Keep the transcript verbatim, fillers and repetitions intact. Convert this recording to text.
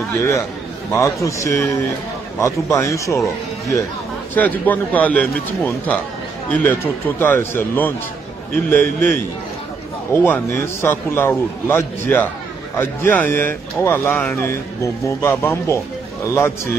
Nàìjíríà, màá tún ṣe màá tún bá yín sọ̀rọ̀ díẹ̀. Ṣé ẹ ti gbọ́ nípa ilẹ̀ mi tí mò ń tà? Ilẹ̀ tuntun tá ẹsẹ̀ launch, ilẹ̀ ilé yìí, ó wà ní Circular Road lájíà. Àjíà yẹn ó wà láàrin gbùngbùn bá a bá ń bọ̀ láti.